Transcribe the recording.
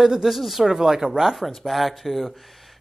That this is sort of like a reference back to